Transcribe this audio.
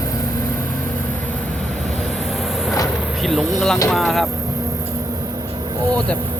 พี่หลงกำลังมาครับ โอ้ แต่